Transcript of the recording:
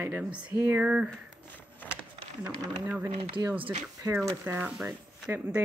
Items here. I don't really know of any deals to compare with that, but they